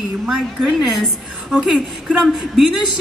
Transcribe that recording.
My goodness. Okay, 그럼 민우 씨.